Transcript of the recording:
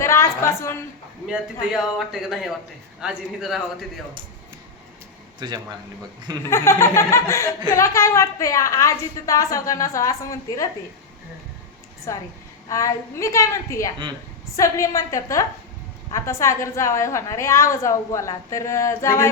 तर आजपासून मी आता तिथे यावं वाटतंय का नाही वाटतंय? आजी इथं राहावं, तिथे यावं? तुझ्या मनाने बघ. तुला काय वाटतंय, आजी तिथं असावं का नसावं असं म्हणते रे ते. सॉरी, मी काय म्हणते या, सगळे म्हणतात आता सागर जावाय होणार आहे, आव जाऊ बोला तर जावाय.